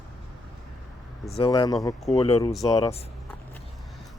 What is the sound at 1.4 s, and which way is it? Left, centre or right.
Speech, centre.